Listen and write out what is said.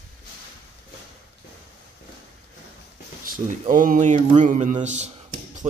So the only room in this place.